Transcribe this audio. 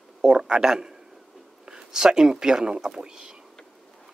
Or Adan sa impyernong apoy.